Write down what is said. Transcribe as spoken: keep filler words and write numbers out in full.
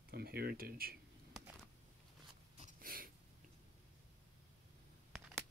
From Heritage.